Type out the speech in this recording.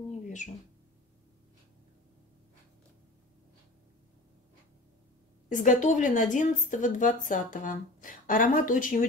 Не вижу. Изготовлен 11.20. Аромат очень-очень.